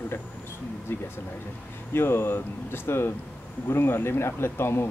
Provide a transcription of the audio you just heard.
एउटा जिज्ञासा लागेको छ, यो जस्तो गुरुङहरूले पनि आफूलाई तमु।